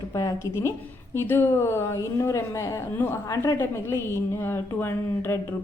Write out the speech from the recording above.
ರೂಪಾಯಿ ಹಾಕಿದ್ದೀನಿ. ಇದು 200 ml, 100 ml 200.